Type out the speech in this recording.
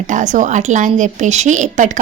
So అట్లా అని చెప్పేసి ఎప్పటికప్పుడు.